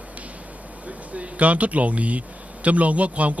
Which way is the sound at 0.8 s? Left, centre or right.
Right.